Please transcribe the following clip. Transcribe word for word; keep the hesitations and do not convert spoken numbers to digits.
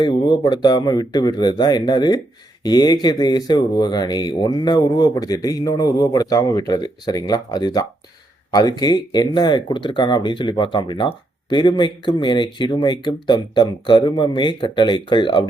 உருவப்படுத்தாமல் விட்டு விடுறது தான் என்னது? ஏகதேச உருவக அணி. ஒன்றை உருவப்படுத்திட்டு இன்னொன்று உருவப்படுத்தாமல் விட்டுறது, சரிங்களா? அதுதான். அதுக்கு என்ன கொடுத்துருக்காங்க அப்படின்னு சொல்லி பார்த்தோம் அப்படின்னா, பெருமைக்கும் ஏனை சிறுமைக்கும் தம் தம் கருமமே கட்டளைக்கள். அப்படி.